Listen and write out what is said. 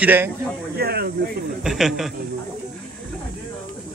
伝。